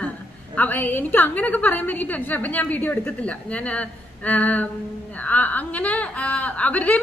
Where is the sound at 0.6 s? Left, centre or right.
Left.